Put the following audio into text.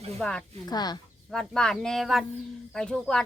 อยู่วัดนั่นน่ะ ค่ะ วัดบ้านแน่วัดไปทุกวัด